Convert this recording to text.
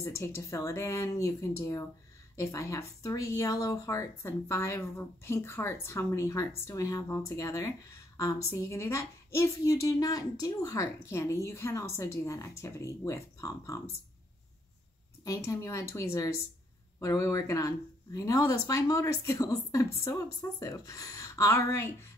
It take to fill it in? You can do, if I have 3 yellow hearts and 5 pink hearts, how many hearts do I have all together? So you can do that. If you do not do heart candy, you can also do that activity with pom-poms. Anytime you add tweezers, what are we working on? I know, those fine motor skills. I'm so obsessive. All right.